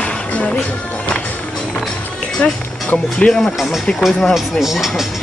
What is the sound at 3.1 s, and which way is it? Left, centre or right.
Speech, centre.